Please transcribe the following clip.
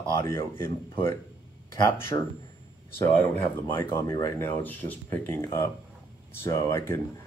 Audio input capture. So I don't have the mic on me right now. It's just picking up. So I can